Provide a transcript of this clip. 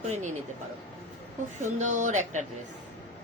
করে নিয়ে নিতে পারো। খুব সুন্দর একটা ড্রেস।